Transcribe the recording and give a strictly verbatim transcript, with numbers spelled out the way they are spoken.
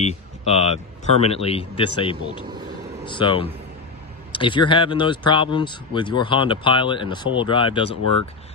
Uh, permanently disabled. So if you're having those problems with your Honda Pilot and the four-wheel drive doesn't work,